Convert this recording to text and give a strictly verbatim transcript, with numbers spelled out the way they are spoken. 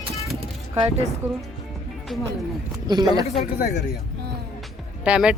काय टेस्ट करू? तुम्हाला नाही. टोमॅटो सारखंच आहे घरी. टॅमॅटो.